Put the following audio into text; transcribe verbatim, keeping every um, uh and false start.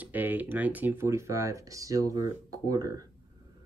A nineteen forty-five silver quarter.